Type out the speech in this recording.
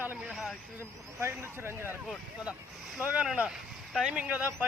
మీద పై నుంచి రన్ చేయాలి. గుడ్ కదా. స్లోగానన్నా, టైమింగ్ కదా.